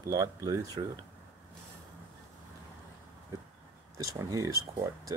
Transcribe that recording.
Light blue through it. But this one here is quite